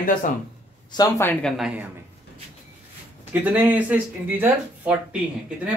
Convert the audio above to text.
The sum, sum find करना है हमें। कितने हैं इसे इंटीजर? 40 हैं। कितने?